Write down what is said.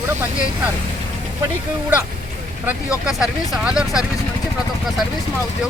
కూడా పనిచేసినారు. ఇప్పటికీ కూడా ప్రతి ఒక్క సర్వీస్, ఆధార్ సర్వీస్ నుంచి ప్రతి ఒక్క సర్వీస్ మా ఉద్యోగులు.